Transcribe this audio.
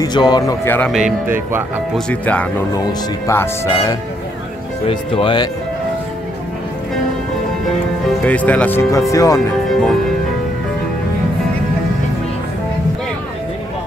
Di giorno chiaramente qua a Positano non si passa, eh. Questa è la situazione.